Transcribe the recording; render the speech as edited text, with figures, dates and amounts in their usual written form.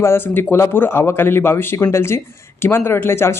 बाजार समिती कोल्हापूर. आवक आलेली 2200 क्विंटलची. किमान दर भेटले 400.